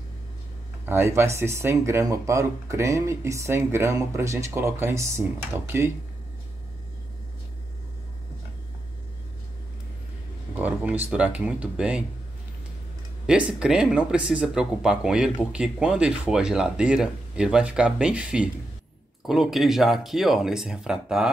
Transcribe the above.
Aí vai ser 100 gramas para o creme e 100 gramas para a gente colocar em cima, tá ok? Agora eu vou misturar aqui muito bem. Esse creme não precisa preocupar com ele, porque quando ele for à geladeira, ele vai ficar bem firme. Coloquei já aqui, ó, nesse refratário.